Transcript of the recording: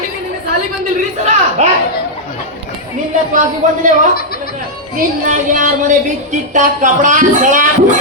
ನಿನ್ನ ಸಾಲಿಗೆ ಬಂದಿಲ್ರಿ ಸರ. ನಿನ್ನ ಕ್ಲಾಸಿಗೆ ಬಂದಿಲ್ಲೇವ? ನಿನ್ನ ಯಾರ ಮನೆ ಬಿಚ್ಚಿಟ್ಟ ಕಪಡ ಸಳ.